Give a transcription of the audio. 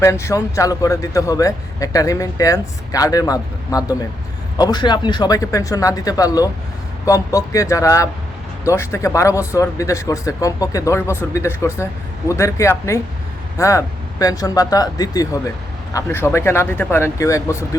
Pension চালু করে দিতে হবে একটা রেমিটেন্স কার্ডের মাধ্যমে। অবশ্যই আপনি সবাইকে পেনশন না দিতে পারলেও কমপক্ষে যারা 10 থেকে 12 বছর বিদেশ করছে, কমপক্ষে 10 বছর বিদেশ করছে, ওদেরকে আপনি পেনশন ভাতা দিতেই হবে। আপনি সবাইকে না দিতে পারেন, কেউ 1 বছর 2